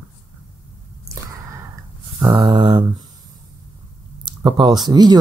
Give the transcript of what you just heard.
Попалось видео.